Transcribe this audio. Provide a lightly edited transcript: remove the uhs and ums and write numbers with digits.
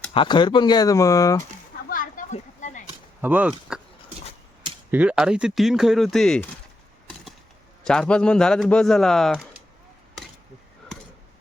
हा खैर पण घ्यायचा मग. हा बघ इकडे. अरे, इथे तीन खैर होते. 4-5 मन झाला तरी बस झाला.